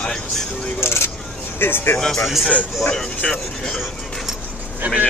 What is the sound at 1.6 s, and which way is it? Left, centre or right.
Speech, left.